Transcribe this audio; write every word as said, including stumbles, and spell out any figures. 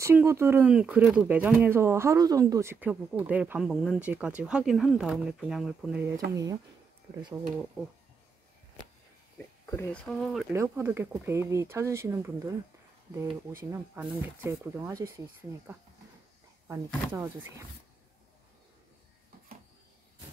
친구들은 그래도 매장에서 하루 정도 지켜보고 내일 밥 먹는지까지 확인한 다음에 분양을 보낼 예정이에요. 그래서 어, 네, 그래서 leopard gecko baby 찾으시는 분들은 내일 오시면 많은 개체 구경하실 수 있으니까 많이 찾아와 주세요.